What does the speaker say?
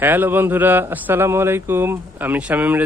Hello বন্ধুরা, আসসালামু আলাইকুম। আমি শামীম।